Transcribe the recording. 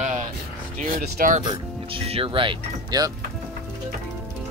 Steer to starboard, which is your right. Yep.